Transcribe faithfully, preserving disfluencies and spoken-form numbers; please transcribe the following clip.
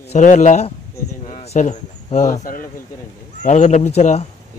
సర్వేర్లా? సరే, సరేలో పిలిచారండి. వాళ్ళకి డబ్బులు ఇచ్చారా?